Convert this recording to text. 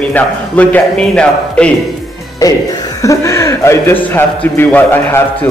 Me now, look at me now, hey, hey. I just have to be what I have to.